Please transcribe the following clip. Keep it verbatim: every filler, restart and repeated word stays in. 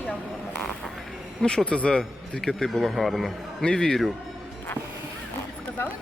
Я була гарна. Ну що це за "тільки ти була гарна"? Не вірю. Ви підсказали?